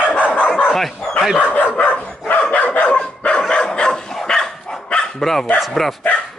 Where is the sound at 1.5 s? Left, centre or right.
Left; by 4.8 s centre.